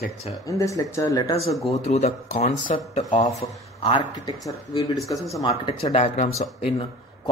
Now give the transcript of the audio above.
Lecture. In this lecture, let us go through the concept of architecture. We will be discussing some architecture diagrams in